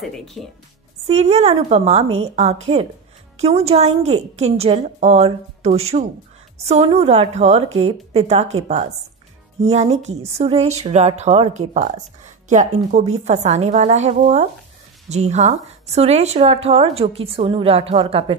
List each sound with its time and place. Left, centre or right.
0.0 s speech: centre
1.0 s speech: right